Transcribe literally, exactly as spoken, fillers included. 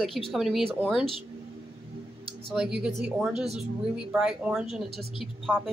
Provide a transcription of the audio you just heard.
That keeps coming to me is orange. So like you can see orange is just really bright orange and it just keeps popping.